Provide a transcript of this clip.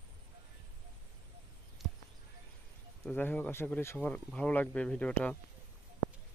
তো যাই হোক, আশা করি সবার ভালো লাগবে ভিডিওটা।